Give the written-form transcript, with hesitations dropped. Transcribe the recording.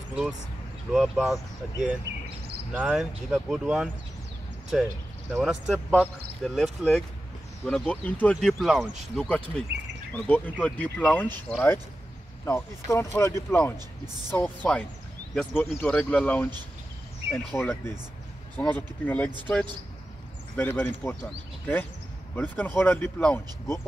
Glutes, lower back again. 9, give a good one. 10. Now when I step back the left leg, you're gonna go into a deep lunge. Look at me. I'm gonna go into a deep lunge, all right? Now, if you cannot hold a deep lunge, it's so fine. Just go into a regular lunge and hold like this. As long as you're keeping your legs straight, very, very important, okay? But if you can hold a deep lunge, go.